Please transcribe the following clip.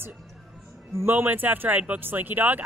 Moments after I had booked Slinky Dog,